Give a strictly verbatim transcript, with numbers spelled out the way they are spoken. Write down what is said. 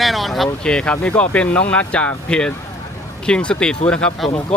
น่นอนครับ โอเคครับ นี่ก็เป็นน้องนัทจากเพจ King Street Food นะครับ ครับผม ผมก็